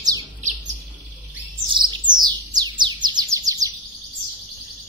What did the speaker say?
(no speech)